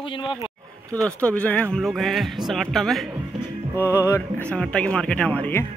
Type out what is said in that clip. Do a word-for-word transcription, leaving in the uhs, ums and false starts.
तो दोस्तों अभी जो है हम लोग हैं संगट्टा में और संगट्टा की मार्केट है हमारी है।